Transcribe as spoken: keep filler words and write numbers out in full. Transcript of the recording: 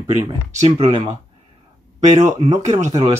Imprime, sin problema. Pero no queremos hacerlo de